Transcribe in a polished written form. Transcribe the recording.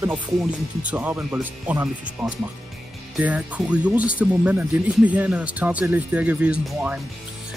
Bin auch froh, in diesem Team zu arbeiten, weil es unheimlich viel Spaß macht. Der kurioseste Moment, an den ich mich erinnere, ist tatsächlich der gewesen, wo ein